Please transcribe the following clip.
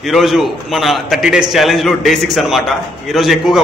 ఈరోజు మన 30 days ఛాలెంజ్లో day 6 అనమాట. ఈరోజు ఎక్కువగా